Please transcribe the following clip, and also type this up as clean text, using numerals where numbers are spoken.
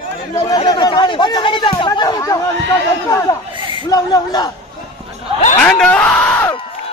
உள்ள உள்ள உள்ள.